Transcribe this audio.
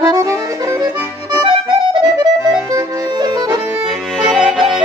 (no speech)